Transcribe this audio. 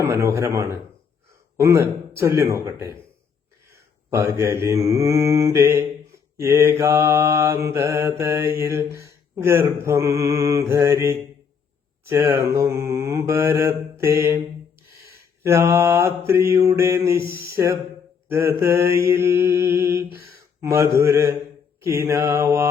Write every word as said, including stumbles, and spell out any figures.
മനോഹരമാണ്. ഒന്ന് ചൊല്ലി നോക്കട്ടെ. പകലിന്റെ ഏകാന്തതയിൽ ഗർഭം ധരിച്ച നൊമ്പരത്തെ രാത്രിയുടെ നിശബ്ദതയിൽ മധുര കിനാവാ.